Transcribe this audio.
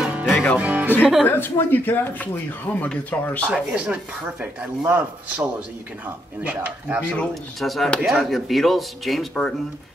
There you go. That's when you can actually hum a guitar solo. Isn't it perfect? I love solos that you can hum in the shower. The Absolutely. Beatles. It's the Beatles, James Burton.